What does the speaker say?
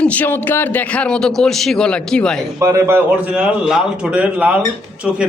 চমৎকার দেখার মতো কলসি গলা কি ভাই? একবারে ভাই অরিজিনাল লাল ঠোঁটের লাল চোখের।